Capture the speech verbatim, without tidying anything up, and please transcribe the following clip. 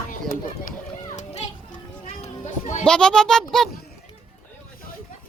Yan po. Bab, bab, bab, bab, bab!